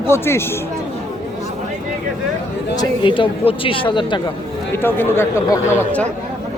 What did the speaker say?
25। আচ্ছা, এটাও 25,000 টাকা। এটাও কিন্তু একটা বকনা বাচ্চা।